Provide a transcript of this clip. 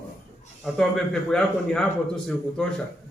Atuambie pepo yako ni hapo tu, si kutosha.